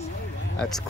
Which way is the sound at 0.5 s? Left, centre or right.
Centre.